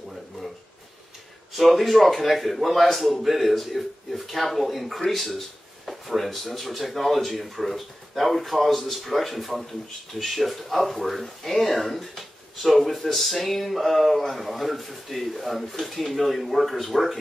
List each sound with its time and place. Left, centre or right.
1.6 s speech: centre